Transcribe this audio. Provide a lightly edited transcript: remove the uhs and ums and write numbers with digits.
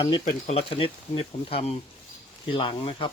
อันนี้เป็นคนละชนิดอันนี้ผมทำ ทีหลังนะครับ